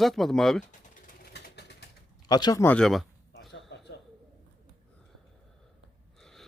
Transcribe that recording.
Atmadım abi. Kaçak mı acaba? Kaçak kaçak.